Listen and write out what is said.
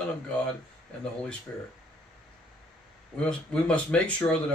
Of God and the Holy Spirit. We must make sure that